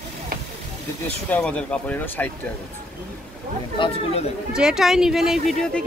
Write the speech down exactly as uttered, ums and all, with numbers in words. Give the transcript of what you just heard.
দেড়শো টাকা গজের কাপড়, এটা ষাট টাকা গজ। কাজগুলো দেখেন, যেটাই নেবেন এই ভিডিও থেকে।